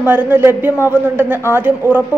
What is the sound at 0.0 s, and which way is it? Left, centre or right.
A woman's voice, right.